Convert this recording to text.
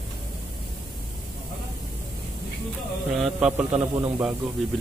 At papalitan na po ng bago. Bibili.